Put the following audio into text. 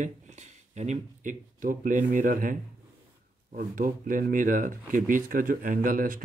यानी एक दो प्लेन मिरर हैं और दो प्लेन मिरर के बीच का जो एंगल है।